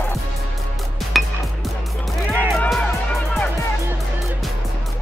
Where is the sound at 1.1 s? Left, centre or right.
Centre.